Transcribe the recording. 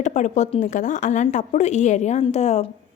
పడిపోతుంది కదా, అలాంటప్పుడు ఈ ఏరియా అంతా.